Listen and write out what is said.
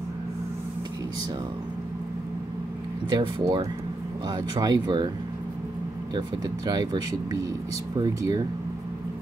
Okay, so therefore the driver should be spur gear.